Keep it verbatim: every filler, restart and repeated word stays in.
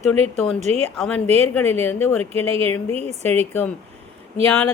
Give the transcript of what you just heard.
துளிர் தோன்றி அவன் வேர்களிலிருந்து ஒரு கிளை எழும்பிச் செழிக்கும். ஞால.